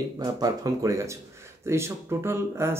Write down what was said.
Perform করে গেছো। তো এইসব টোটাল।